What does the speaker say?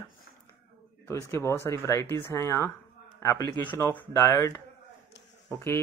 तो इसके बहुत सारी वैरायटीज़ हैं यहाँ। Application of diode, okay.